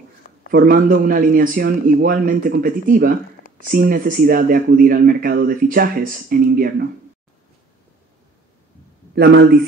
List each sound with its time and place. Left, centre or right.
0.5 s speech: right
9.1 s a man's voice: right